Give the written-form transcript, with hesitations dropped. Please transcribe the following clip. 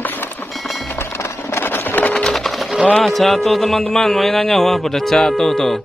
Wah, jatuh teman-teman mainannya. Wah, pada jatuh tuh.